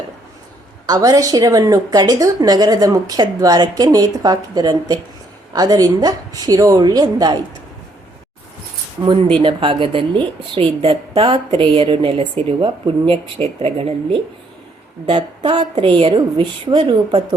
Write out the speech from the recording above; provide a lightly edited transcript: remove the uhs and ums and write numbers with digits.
ಅವರ ಶಿರವನ್ನು ಕಡಿದು ನಗರದ ಮುಖ್ಯದ್ವಾರಕ್ಕೆ ನೇತು ಹಾಕಿದರಂತೆ. ಅದರಿಂದ ಶಿರೋಳ್ ಎಂದಾಯಿತು. ಮುಂದಿನ ಭಾಗದಲ್ಲಿ ಶ್ರೀ ದತ್ತಾತ್ರೇಯರು ನೆಲೆಸಿರುವ ಪುಣ್ಯಕ್ಷೇತ್ರಗಳಲ್ಲಿ ದತ್ತಾತ್ರೇಯರು ವಿಶ್ವರೂಪ.